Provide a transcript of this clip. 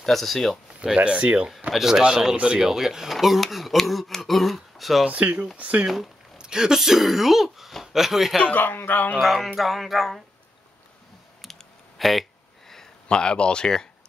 That's a seal right there. That seal. I just got it a little bit ago. Look at so seal, seal, seal. We have gong, gong, gong, gong, gong. Hey, my eyeball's here.